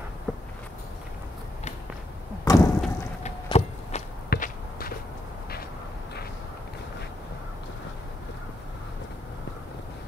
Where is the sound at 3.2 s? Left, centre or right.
Left.